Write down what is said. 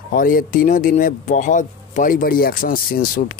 और ये तीनों दिन में बहुत बड़ी बड़ी action scene shoot.